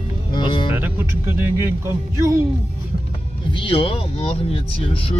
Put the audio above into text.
Was Pferdekutschen können dir entgegenkommen? Juhu! Wir machen jetzt hier einen schönen.